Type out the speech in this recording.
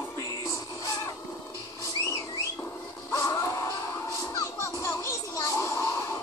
Bees. I won't go easy on you.